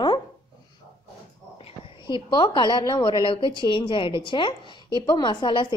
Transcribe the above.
இப்போது கலர்லாம் ஓரளவுக்கு சேஞ்ச் ஆகிடுச்சு. இப்போ மசாலா.